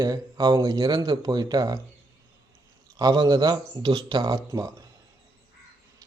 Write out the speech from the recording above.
அவங்க இறந்து போயிட்டா அவங்க தான் துஷ்ட ஆத்மா.